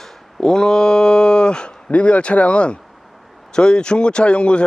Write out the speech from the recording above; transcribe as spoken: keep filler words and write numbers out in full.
오늘 리뷰할 차량은 저희 중고차 연구소.